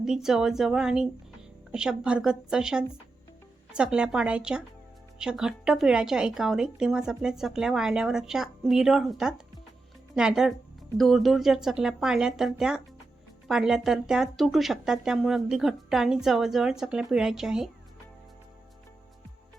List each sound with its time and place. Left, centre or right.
0.0 s speech: centre